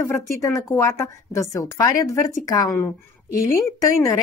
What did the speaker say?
Вратите на колата да се отварят вертикално или тъй наречената.